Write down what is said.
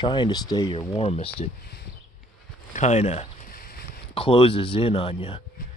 Trying to stay your warmest, it kind of closes in on you.